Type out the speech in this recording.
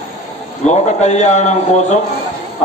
లోక కళ్యాణం కోసం.